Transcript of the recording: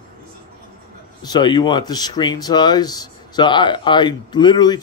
So you want the screen size? So I literally